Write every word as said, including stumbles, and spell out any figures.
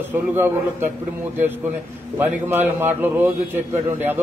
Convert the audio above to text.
సొల్లుగా ఊర్లో తప్పిడి మూతేసుకుని పనికి మాలిన మాటలు రోజు చెప్పేటువంటి.